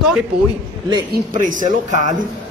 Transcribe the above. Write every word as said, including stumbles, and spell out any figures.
Che poi le imprese locali.